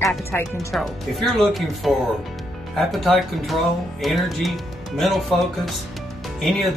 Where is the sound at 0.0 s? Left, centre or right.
Centre.